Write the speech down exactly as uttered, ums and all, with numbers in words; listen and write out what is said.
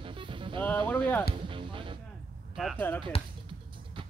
Uh, what are we at? Five ten. Five ten, okay.